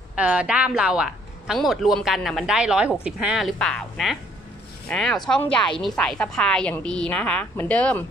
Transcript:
ด้ามเราอะทั้งหมดรวมกันนะมันได้165หรือเปล่านะ อ้าวช่องใหญ่มีสายสะพายอย่างดีนะคะ เหมือนเดิม